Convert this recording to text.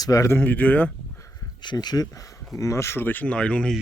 Verdim videoya. Çünkü bunlar şuradaki naylonu yiyor.